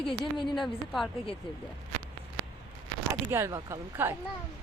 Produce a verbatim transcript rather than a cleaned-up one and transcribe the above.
Gece Melina bizi parka getirdi. Hadi gel bakalım, kay. Tamam.